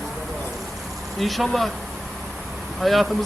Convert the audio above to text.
İnşallah hayatımız.